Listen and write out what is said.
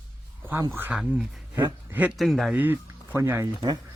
ความขลังเฮ็ดจังไดพ่อใหญ่ ฮะ